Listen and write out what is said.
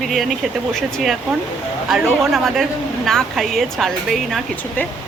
বিরিয়ানি খেতে বসেছি এখন, আর রোহন আমাদের না খাইয়ে ছাড়বেই না কিছুতে।